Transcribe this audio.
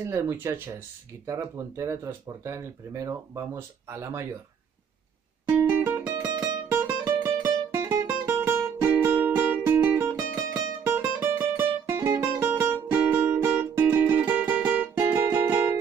Las muchachas, guitarra puntera transportada en el primero, vamos a la mayor.